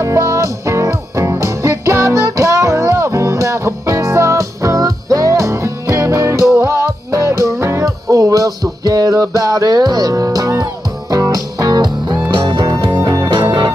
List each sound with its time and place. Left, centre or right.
0.0 s music: right
12.4 s music: right